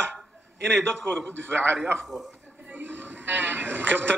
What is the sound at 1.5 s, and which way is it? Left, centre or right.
A man's voice, right.